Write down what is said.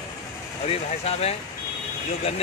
और ये भाई साहब हैं जो गन्ने।